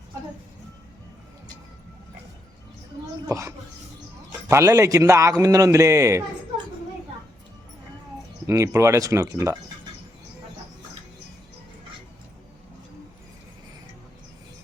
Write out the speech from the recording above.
పల్లెలే కింద ఆకు మీదనే ఉందిలే. ఇప్పుడు పడేసుకున్నావు కింద.